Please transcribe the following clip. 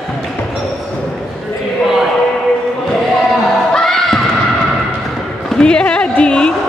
Yeah, D.